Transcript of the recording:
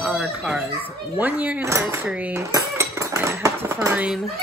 Our car's 1 year anniversary, and I have to find